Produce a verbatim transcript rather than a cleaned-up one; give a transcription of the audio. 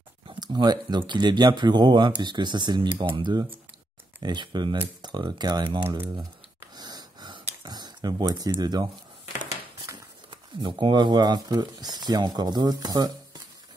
Ouais, donc il est bien plus gros, hein, puisque ça c'est le Mi Band deux. Et je peux mettre carrément le, le boîtier dedans. Donc on va voir un peu ce qu'il y a encore d'autre.